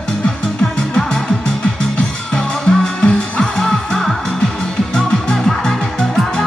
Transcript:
어떤 사람아, 떠나는 바람아, 너무나 사랑했던 사람.